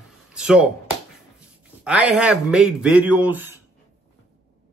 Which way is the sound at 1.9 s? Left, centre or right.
Centre.